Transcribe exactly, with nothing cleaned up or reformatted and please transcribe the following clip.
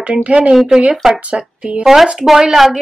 है, नहीं तो ये फट सकती है। फर्स्ट बॉईल आ गया।